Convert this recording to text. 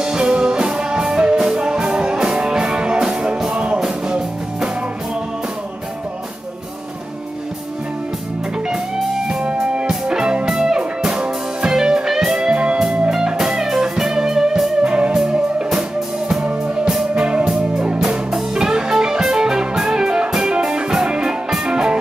Right up, baby, I fought the law, the wrong one. I fought the law.